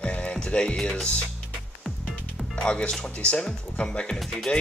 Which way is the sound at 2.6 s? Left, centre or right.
Centre.